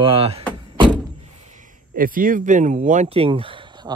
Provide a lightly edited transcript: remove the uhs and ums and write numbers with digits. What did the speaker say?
If you've been wanting